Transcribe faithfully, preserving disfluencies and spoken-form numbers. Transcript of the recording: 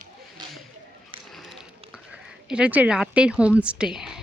এটা হচ্ছে রাতের হোমস্টে।